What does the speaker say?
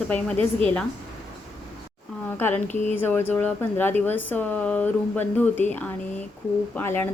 सफाईमध्येच गेला, कारण की जवळजवळ 15 दिवस रूम बंद होती आणि खूप आल्यानंतर.